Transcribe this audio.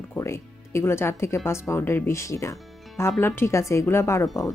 করে, এগুলো 4 থেকে 5 পাউন্ডের বেশি না। ভাবলাম ঠিক আছে, এগুলো 12 পাউন্ড।